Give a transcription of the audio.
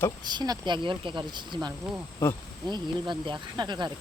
신학대학 10개 가르치지 말고 응, 일반 대학 하나를 가르쳐.